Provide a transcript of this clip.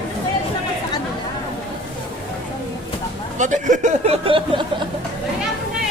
Kaya naman sa kanila. Pati.